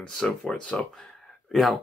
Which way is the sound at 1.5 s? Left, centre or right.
Centre.